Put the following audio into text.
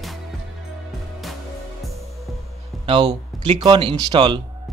Now click on install.